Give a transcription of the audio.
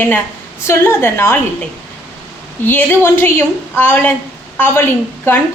என சொல்லாத நாள் இல்லை. எது ஒன்றையும் அவளின் கண்.